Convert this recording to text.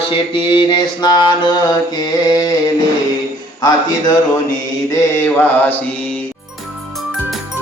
शेटीने स्नान केले, हाती धरुनी देवासी.